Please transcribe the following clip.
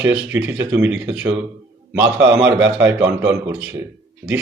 শেষ চিঠিতে তুমি লিখেছ, মাথা আমার ব্যথায় টনটন করছে।